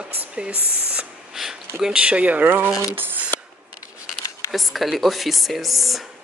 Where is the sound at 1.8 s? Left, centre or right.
Centre; by 2.7 s right.